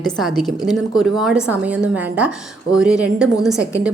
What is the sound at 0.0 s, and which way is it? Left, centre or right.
A woman's voice, centre.